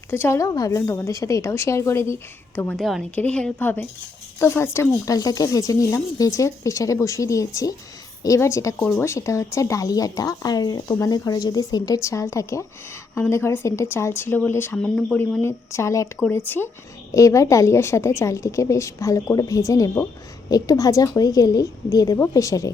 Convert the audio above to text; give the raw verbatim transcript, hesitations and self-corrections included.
তো চলো, ভাবলাম তোমাদের সাথে এটাও শেয়ার করে দিই, তোমাদের অনেকেরই হেল্প হবে। তো ফার্স্টে মুগ ডালটাকে ভেজে নিলাম, ভেজে প্রেশারে বসিয়ে দিয়েছি। এবার যেটা করব সেটা হচ্ছে ডালিয়াটা। আর তোমাদের ঘরে যদি সেন্টের চাল থাকে, আমাদের ঘরে সেন্টের চাল ছিল বলে সামান্য পরিমাণে চাল অ্যাড করেছি। এবার ডালিয়ার সাথে চালটিকে বেশ ভালো করে ভেজে নেব। একটু ভাজা হয়ে গেলেই দিয়ে দেবো প্রেশারে।